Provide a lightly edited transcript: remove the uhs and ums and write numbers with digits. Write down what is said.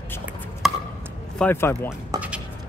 551.